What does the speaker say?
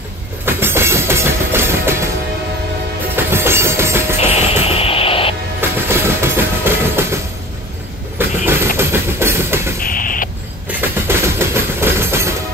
(no speech)